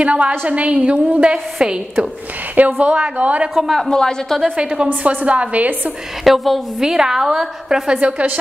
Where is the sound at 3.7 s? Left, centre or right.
Centre.